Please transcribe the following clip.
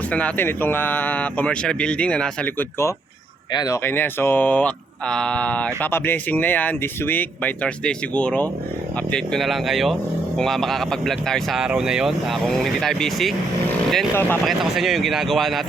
Na natin itong commercial building na nasa likod ko. Ayan, okay na yan. So, ipapa-blessing na yan this week, by Thursday siguro. Update ko na lang kayo kung makakapag-vlog tayo sa araw na yon. Kung hindi tayo busy. Then to, papakita ko sa inyo yung ginagawa natin.